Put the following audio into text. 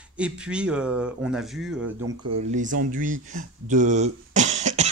Et puis on a vu donc les enduits de...